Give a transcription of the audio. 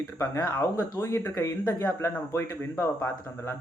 இருப்பாங்க. அவங்க தூங்கிட்டு இருக்க இந்த கேப்ல நம்ம போயிட்டு வெண்பாவை பார்த்துட்டு வந்துடலாம்.